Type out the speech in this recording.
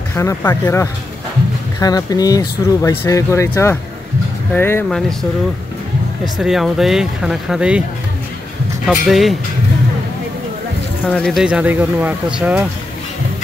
खाना पाकेर खाना पनि सुरु भइसकेको रहेछ है। मानिसहरू यसरी आउँदै खाना खाँदै थप्दै खाना लिँदै जाँदै गर्नुभएको छ।